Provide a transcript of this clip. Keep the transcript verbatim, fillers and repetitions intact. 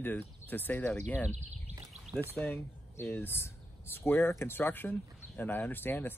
To, to say that again, this thing is square construction, and I understand it's